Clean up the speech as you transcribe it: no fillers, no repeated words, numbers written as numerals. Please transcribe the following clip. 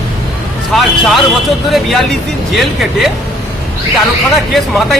4 বছর ধরে 42 দিন জেল কেটে 13খানা কেস মাথায়।